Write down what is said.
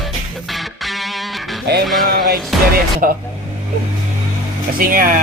Ayan mga ka-experience, oh. Kasi nga,